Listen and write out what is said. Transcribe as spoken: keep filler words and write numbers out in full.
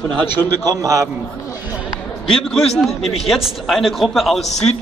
Schon bekommen haben. Wir begrüßen nämlich jetzt eine Gruppe aus Süd.